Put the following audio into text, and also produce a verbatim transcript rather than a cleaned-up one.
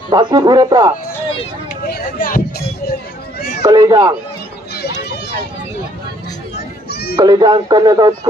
बाकी फिरत राहा. कलेजांग, कलेजांग करण्याचा.